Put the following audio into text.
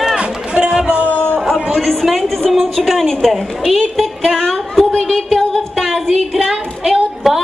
Браво! Аплодисменти за мълчуганите! И така, победител в тази игра е отбор.